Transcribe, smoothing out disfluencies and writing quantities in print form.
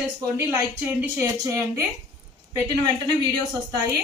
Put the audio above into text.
చేసుకోండి, లైక్ చేయండి, షేర్ చేయండి. పెట్టిన వెంటనే వీడియోస్ వస్తాయి.